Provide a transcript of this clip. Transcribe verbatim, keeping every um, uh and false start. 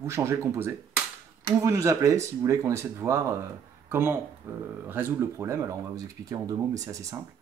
Vous changez le composé. Ou vous nous appelez si vous voulez qu'on essaie de voir euh, comment euh, résoudre le problème. Alors on va vous expliquer en deux mots, mais c'est assez simple.